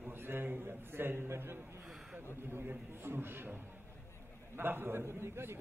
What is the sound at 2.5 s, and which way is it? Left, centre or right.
A man's voice, right.